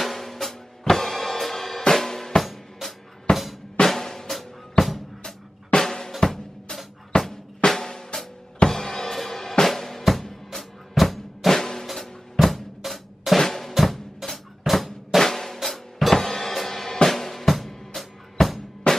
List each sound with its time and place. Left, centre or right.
0.0 s music: centre
2.0 s drum kit: centre
2.4 s drum: centre
3.3 s drum: left
3.8 s drum: centre
4.3 s drum: centre
5.8 s drum: centre
7.1 s drum: left
7.8 s drum: centre
8.6 s drum kit: centre
11.0 s drum: centre
11.8 s drum: centre
13.4 s drum: centre
18.9 s music: left